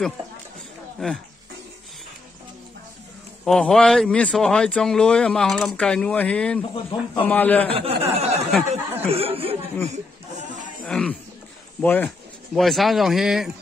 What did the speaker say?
Hohoi, Miss Hohoi Chongloi, ama hung lamkai nu ahin, ama le. Boisang jong hi.